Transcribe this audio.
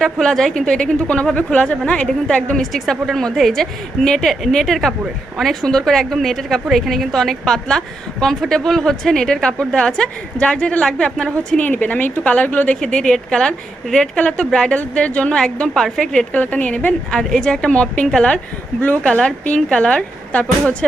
খোলা যায়, কিন্তু এটা কিন্তু কোনোভাবে খোলা যাবে না। এটা কিন্তু একদম স্টিক সাপোর্টের মধ্যে, এই যে নেটের কাপড়ের অনেক সুন্দর করে একদম নেটের কাপড়। এখানে কিন্তু অনেক পাতলা কমফোর্টেবল হচ্ছে নেটের কাপড় দেওয়া আছে। যার যেটা লাগবে আপনারা হচ্ছে নিয়ে নেবেন। আমি একটু কালারগুলো দেখিয়ে দিই। Red colour, red colour তো ব্রাইডালদের জন্য একদম পারফেক্ট, রেড কালারটা নিয়ে নেবেন। আর এই যে একটা mauve pink colour, blue colour, pink colour, তারপরে হচ্ছে।